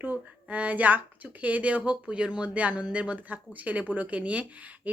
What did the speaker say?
একটু যা কিছু খেয়ে দেওয়া হোক, পুজোর মধ্যে আনন্দের মধ্যে থাকুক ছেলেপুলেকে নিয়ে।